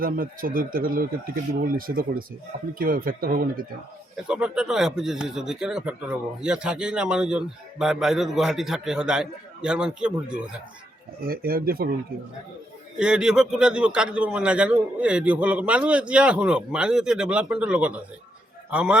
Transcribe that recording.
আহমেদ চৌধুৰীক তেখেতলোকে টিকেট দিব বুলি নিশ্চিত কৰিছে। আপুনি কি ভাবে, ফেক্টৰ হ'ব নেকি তেওঁ? একো ফেক্টৰ নহয়। হাফিজ চৌধুৰী কেনেকৈ ফেক্টৰ হ'ব? ইয়াত থাকেই না মানুহজন, বাহিৰত গুৱাহাটী থাকে সদায়। ইয়াৰ মানুহ কিয় ভোট দিব থাকে? AIUDFৰ ৰোল কি হ'ব? AIUDFক কোনে দিব, কাক দিব মই নাজানো। AIUDFৰ লগত মানুহ এতিয়া শুনক, মানুহ এতিয়া ডেভেলপমেণ্টৰ লগত আছে আমাৰ।